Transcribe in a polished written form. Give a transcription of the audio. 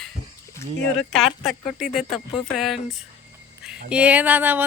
ಇವರು ಕಾರ್ ತಕ್ಕೊಟ್ಟಿದ್ದೆ ತಪ್ಪು ಫ್ರೆಂಡ್ಸ್. ಏನಾನ.